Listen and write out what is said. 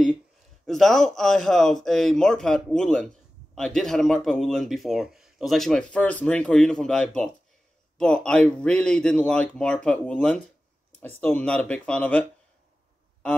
Is now I have a Marpat Woodland. I did have a Marpat Woodland before. That was actually my first Marine Corps uniform that I bought. But I really didn't like Marpat Woodland. I still am not a big fan of it.